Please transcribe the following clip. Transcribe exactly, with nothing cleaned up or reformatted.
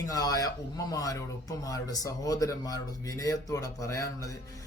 ായ ഉമ്മമാരോട്, ഉപ്പമാരോട്, സഹോദരന്മാരോട് വിനയത്തോടെ പറയാനുള്ളത്.